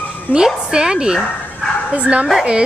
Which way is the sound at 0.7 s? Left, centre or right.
Centre.